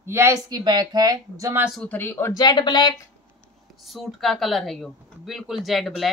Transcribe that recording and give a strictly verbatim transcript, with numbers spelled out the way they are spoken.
यह इसकी बैक है, जमा सुथरी और jet black suit का कलर है यो, बिल्कुल जेड ब्लैक।